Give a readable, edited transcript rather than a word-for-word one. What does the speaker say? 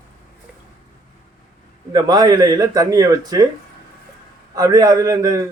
இந்த மா இலையில் தண்ணியை வச்சு அப்படியே அதில் இந்த